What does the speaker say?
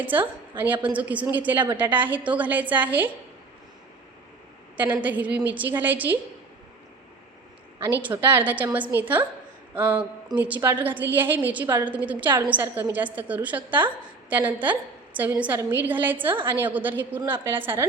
आणि आपण जो किसून घेतलेला बटाटा आहे तो घालायचा आहे. त्यानंतर हिरवी मिरची घालायची आणि छोटा अर्धा चम्मच मी इथं मिरची पावडर घातलेली आहे. मिरची पावडर तुम्ही तुमच्या आवडीनुसार कमी जास्त करू शकता. त्यानंतर चवीनुसार मीठ घालायचं आणि अगोदर हे पूर्ण आपल्याला सारण.